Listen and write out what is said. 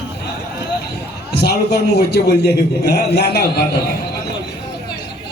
સારું કર, હું વચ્ચે બોલી જાય. હા, ના ના, ઉભા થો.